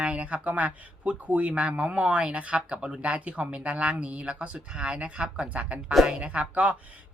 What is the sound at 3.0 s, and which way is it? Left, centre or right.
Speech, right.